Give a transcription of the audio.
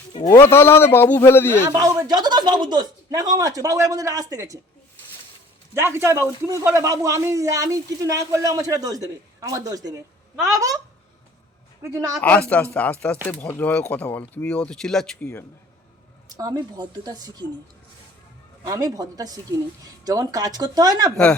ও তাহলে আমাদের বাবু ফেলে দিয়েছে। হ্যাঁ, বাবু যত দোষ বাবুর দোষ না কম আছে, বাবু এর মধ্যে আসতে গেছে। যা কিছু হয় বাবু তুমি করবে, বাবু আমি আমি কিছু না করলে আমার সেটা দোষ দেবে, আমার দোষ দেবে। বাবু কিছু না আস্তে আস্তে আস্তে আস্তে ভদ্রভাবে কথা বলো, তুমি অত চিল্লাচ্ছ কি জন্য? আমি ভদ্রতা শিখিনি, আমি ভদ্রতা শিখিনি। যখন কাজ করতে হয় না।